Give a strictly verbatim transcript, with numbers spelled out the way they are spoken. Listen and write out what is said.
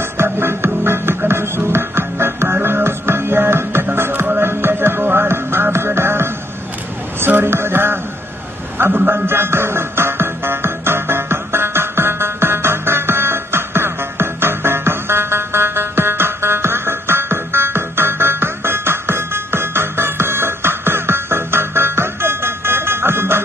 Tapi itu bukan susu. Anak baru haus kuliah, datang sekolah dia jagoan. Maaf jodang, sorry jodang, ampun Bang Jago. Ampun Bang.